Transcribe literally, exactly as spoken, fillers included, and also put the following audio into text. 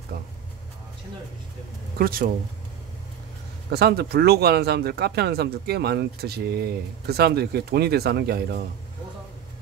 아, 채널 유지 때문에. 그렇죠. 그러니까 사람들 블로그 하는 사람들, 카페 하는 사람들 꽤 많듯이 그 사람들이 그게 돈이 돼서 하는 게 아니라.